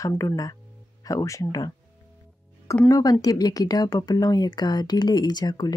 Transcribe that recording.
Kham duna ha u shynrang. Kumno ban tip ïa ki daw ba pynlong ïa ka delay ejaculation.